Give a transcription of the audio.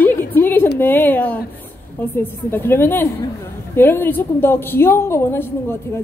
뒤에 계셨네. 아, 좋습니다. 그러면은 여러분들이 조금 더 귀여운 거 원하시는 것 같아가지고.